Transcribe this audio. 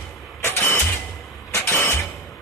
(no speech)